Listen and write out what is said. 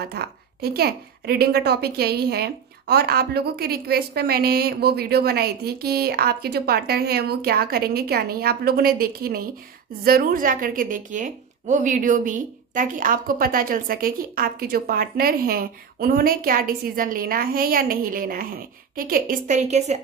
था, ठीक है। रीडिंग का टॉपिक यही है। और आप लोगों की रिक्वेस्ट पे मैंने वो वीडियो बनाई थी कि आपके जो पार्टनर हैं वो क्या करेंगे क्या नहीं, आप लोगों ने देखी नहीं, ज़रूर जा कर के देखिए वो वीडियो भी, ताकि आपको पता चल सके कि आपके जो पार्टनर हैं उन्होंने क्या डिसीज़न लेना है या नहीं लेना है, ठीक है। इस तरीके से।